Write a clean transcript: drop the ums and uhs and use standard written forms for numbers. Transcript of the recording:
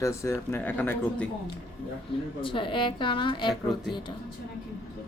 আছে আপনার 1 আনা 1 রতি। আচ্ছা, 1 আনা 1 রতি এটা।